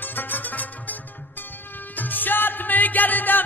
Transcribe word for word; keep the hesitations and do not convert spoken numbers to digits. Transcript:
شات می‌گردم.